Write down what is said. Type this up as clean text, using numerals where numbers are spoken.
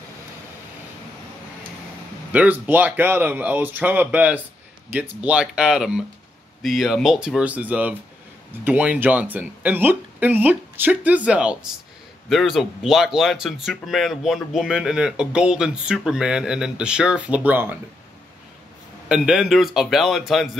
There's Black Adam. I was trying my best. Gets Black Adam, the multiverses of Dwayne Johnson. And look, check this out. There's a Black Lantern, Superman, Wonder Woman, and a golden Superman, and then the Sheriff LeBron. And then there's a Valentine's